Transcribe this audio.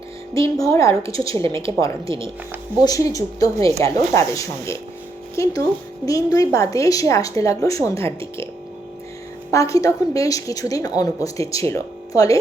দিনভর আরও কিছু ছেলে মেয়েকে পড়ান তিনি। বশির যুক্ত হয়ে গেল তাদের সঙ্গে। কিন্তু দিন দুই বাদে সে আসতে লাগলো সন্ধ্যার দিকে। পাখি তখন বেশ কিছুদিন অনুপস্থিত ছিল, ফলে।